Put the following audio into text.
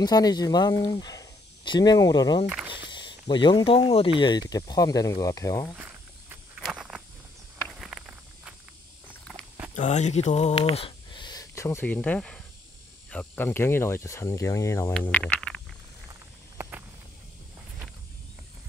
금산이지만 지명으로는 뭐 영동 어디에 이렇게 포함되는 것 같아요. 아, 여기도 청석인데 약간 경이 나와 있죠. 산경이 나와 있는데.